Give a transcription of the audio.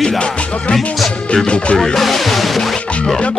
Mix Pedro Perea. La.